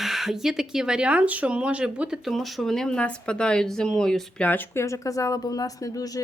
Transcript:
Є такий варіант, що може бути, тому що вони в нас впадають зимою в сплячку, я вже казала, бо в нас не дуже.